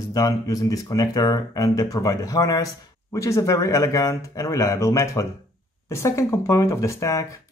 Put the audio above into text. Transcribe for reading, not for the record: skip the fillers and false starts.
Is done using this connector and the provided harness, which is a very elegant and reliable method. The second component of the stack